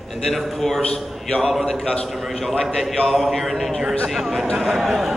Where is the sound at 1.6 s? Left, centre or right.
Left.